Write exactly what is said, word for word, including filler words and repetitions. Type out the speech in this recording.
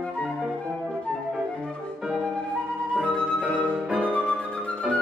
(no speech)